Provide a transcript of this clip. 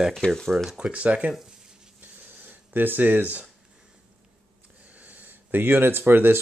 Back here for a quick second. This is the units for this.